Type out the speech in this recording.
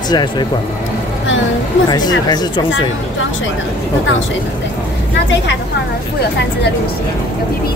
自来水管吗？嗯，还是装水？装水的，倒水的，对。那这一台的话呢，附有3支的滤芯，有 PP。